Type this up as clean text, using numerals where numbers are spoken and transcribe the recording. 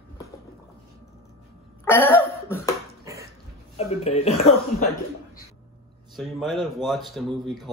I've been paid. Oh my gosh. So you might have watched a movie called